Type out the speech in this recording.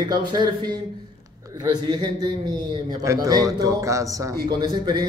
Couchsurfing, recibí gente en mi apartamento. En tu casa. Y con esa experiencia.